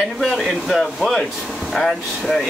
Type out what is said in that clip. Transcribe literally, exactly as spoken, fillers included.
Anywhere in the world and uh,